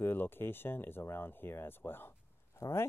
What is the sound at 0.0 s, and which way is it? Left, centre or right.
Speech, left.